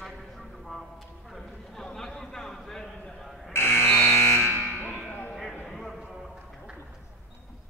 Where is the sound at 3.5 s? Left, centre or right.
Left.